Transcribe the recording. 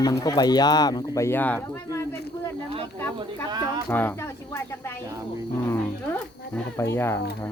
มันก็ไปยากมันก็ไปยาก เดี๋ยวไม่มาเป็นเพื่อนนะไม่กลับกลับจอง ครับ เจ้าชิว่าจังใด มันก็ไปยากนะครับ